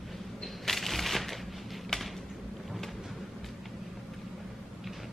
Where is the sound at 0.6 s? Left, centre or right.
Centre.